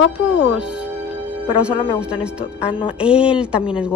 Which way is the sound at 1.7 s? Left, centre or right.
Centre.